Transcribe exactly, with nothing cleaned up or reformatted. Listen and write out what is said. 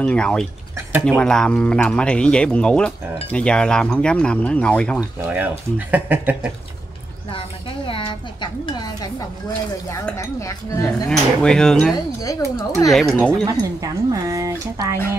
Ngồi, nhưng mà làm nằm thì dễ buồn ngủ lắm. À. Bây giờ làm không dám nằm nữa, ngồi không à. Ngồi không? Ừ. Làm mà cái, cái cảnh cảnh đồng quê rồi dạo bản nhạc lên đó. Quê hương á, dễ, dễ buồn ngủ, dễ buồn ngủ chứ. Mắt nhìn cảnh mà cái tai nghe.